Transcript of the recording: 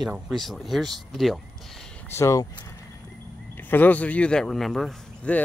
Recently. Here's the deal. So, for those of you that remember,